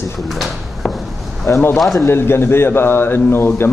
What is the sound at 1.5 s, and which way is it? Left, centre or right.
Speech, left.